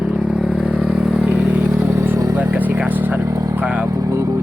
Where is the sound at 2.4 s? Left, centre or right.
Right.